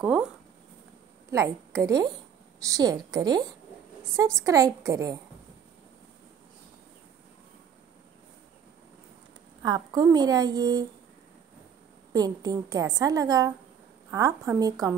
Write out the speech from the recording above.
को लाइक करें, शेयर करें, सब्सक्राइब करें। आपको मेरा ये पेंटिंग कैसा लगा आप हमें कमेंट।